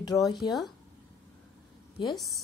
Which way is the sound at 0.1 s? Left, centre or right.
Centre.